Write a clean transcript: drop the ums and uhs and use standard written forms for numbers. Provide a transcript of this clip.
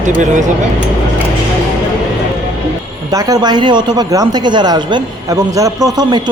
বের হয়ে যাবে। ঢাকার বাইরে অথবা গ্রাম থেকে যারা আসবেন এবং যারা প্রথম মেট্রো